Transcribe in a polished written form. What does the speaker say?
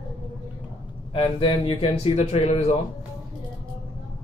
And then you can see the trailer is on.